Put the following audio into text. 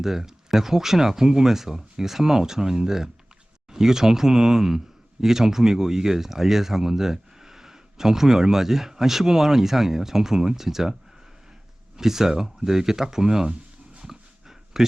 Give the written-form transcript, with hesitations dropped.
내가 혹시나 궁금해서 이게 35,000원인데 이게 정품은 이게 정품이고 이게 알리에서 산 건데 정품이 얼마지? 한 15만원 이상이에요. 정품은 진짜 비싸요. 근데 이렇게 딱 보면.